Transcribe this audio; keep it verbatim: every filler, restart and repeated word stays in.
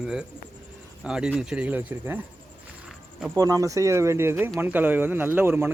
இந்த அடிநீர் செடிகளை வச்சுருக்கேன். அப்போது நாம் செய்ய வேண்டியது மண் கலவை வந்து நல்ல ஒரு மண்.